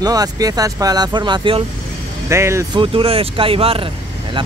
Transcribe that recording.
Nuevas piezas para la formación del futuro Skybar. En la